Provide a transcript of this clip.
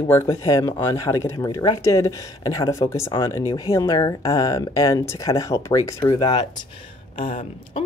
Work with him on how to get him redirected and how to focus on a new handler, and to kind of help break through that.